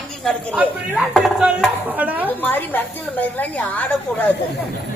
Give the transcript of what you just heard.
கிடக்குறியே. அப்படிலாம் நீ சொல்லப்படா. இது மாதிரி மென்டல் மாதிரிலாம் நீ ஆடக்கூடாது.